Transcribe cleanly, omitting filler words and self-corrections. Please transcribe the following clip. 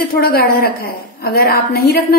थोड़ा गाढ़ा रखा है। अगर आप नहीं रखना